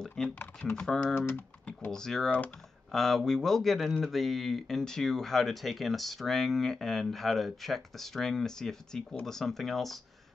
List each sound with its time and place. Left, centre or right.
0.3 s speech: centre
0.7 s speech: centre
1.0 s speech: left
1.9 s a man's voice: centre